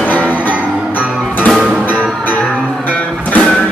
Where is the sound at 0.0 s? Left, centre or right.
Left.